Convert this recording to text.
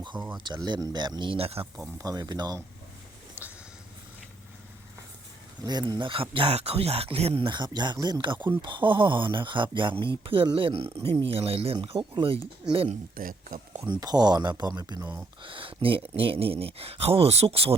เขาก็จะเล่นแบบนี้นะครับ ผมพ่อแม่พี่น้อง เล่นนะครับ เขาอยากเล่นนะครับ อยากเล่นกับคุณพ่อนะครับ อยากมีเพื่อนเล่น ไม่มีอะไรเล่นเขาก็เลยเล่นแต่กับคุณพ่อนะพ่อแม่พี่น้อง นี่นี่นี่นี่เขาซุกซน